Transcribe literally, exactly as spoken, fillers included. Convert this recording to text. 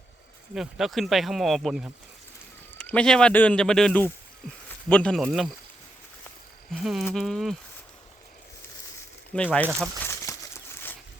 เนี่ยแล้วขึ้นไปข้างมอบนครับ ไม่ใช่ว่าเดินจะมาเดินดู บนถนนนะ อื้อหือ ไม่ไหวหรอกครับ